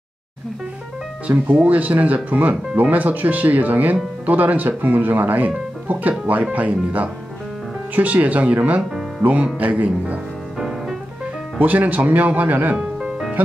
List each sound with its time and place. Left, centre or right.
1.5 s speech: right
11.6 s speech: right
12.7 s music: centre